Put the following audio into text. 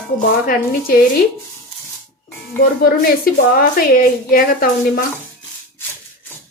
బాగా అన్ని చేరి బొరు బొరునేసి బాగా ఏగతా ఉంది మా.